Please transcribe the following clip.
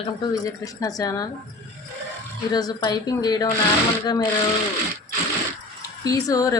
Welcome to Vijayakrishna channel. ఈరోజు piping వేయడం, నార్మల్గా మీరు పీసు.